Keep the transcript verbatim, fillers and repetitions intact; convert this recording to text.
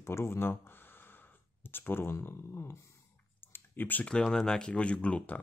Porówno, czy porówno, i przyklejone na jakiegoś gluta.